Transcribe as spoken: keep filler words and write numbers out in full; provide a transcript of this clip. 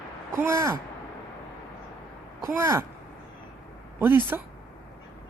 콩아! 콩아! 어디 있어?